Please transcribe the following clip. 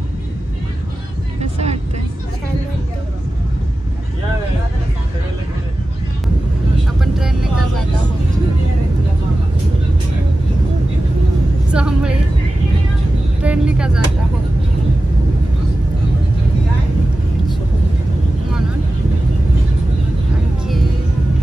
कसं वाटतंय? छान वाटतं. आपण ट्रेनने का जात आहोत? चांबळे, ट्रेनने का जात आहोत म्हणून आणखी.